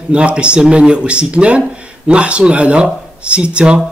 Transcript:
ناقص 8 أس 2، نحصل على 6.